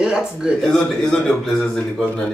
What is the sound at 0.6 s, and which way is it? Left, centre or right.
A man's voice, centre.